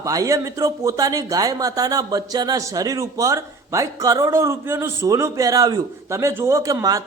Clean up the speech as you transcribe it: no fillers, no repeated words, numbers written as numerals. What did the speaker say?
ભાઈએ મિત્રો પોતાની ગાય માતાના બચ્ચાના શરીર ઉપર ભાઈ કરોડો રૂપિયાનું સોનું પહેરાવ્યું. તમે જુઓ કે માતા.